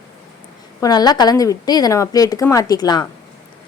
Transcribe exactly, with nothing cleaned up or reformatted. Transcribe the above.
இப்போ நல்லா கலந்து விட்டு இதை நம்ம பிளேட்டுக்கு மாற்றிக்கலாம்.